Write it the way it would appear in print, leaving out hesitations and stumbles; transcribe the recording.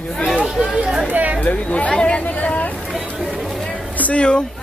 Let we go. See you.